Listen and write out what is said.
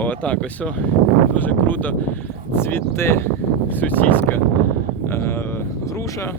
Отак, ось о, дуже круто цвіте сусідська груша.